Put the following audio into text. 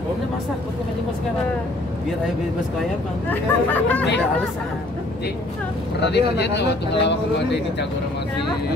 Udah masak pakai jengkol sekarang. Biar ayo bebas kelayapan. Ada alasan. Ji, pernah dikerjain nggak waktu ngelawak sama Denny Cagur sama si